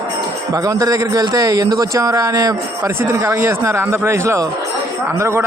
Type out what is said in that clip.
భగవంతుడి దగ్గరికి వెళ్తే ఎందుకు వచ్చామరా అనే పరిస్థితిని కలగజేస్తున్నారు ఆంధ్రప్రదేశ్లో. అందరూ కూడా.